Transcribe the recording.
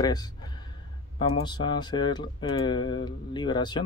3. Vamos a hacer liberación.